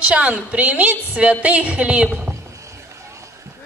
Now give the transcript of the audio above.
Чан, прийміть святий хліб.